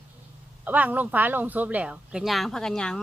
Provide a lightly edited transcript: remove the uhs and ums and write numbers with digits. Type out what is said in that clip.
วางลงฝาโลงศพแล้วก็ย่างพากันย่าง